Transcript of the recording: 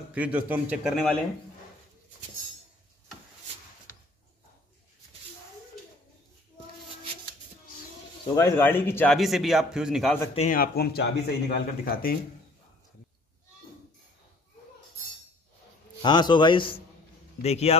Fuse दोस्तों हम check करने वाले हैं। सो गाइस गाड़ी की चाबी से भी आप फ्यूज़ निकाल सकते हैं, आपको हम चाबी से ही निकाल कर दिखाते हैं। हाँ सो गाइस देखिए आप।